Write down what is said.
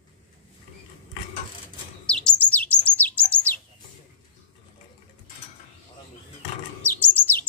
(no speech)